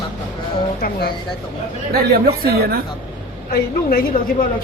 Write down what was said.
รับครับ อ๋อตั้งรับ ได้ตรง ได้เหลี่ยมยกสี่อะนะ ครับ ไอ้ลูกไหนที่เราคิดว่าเรา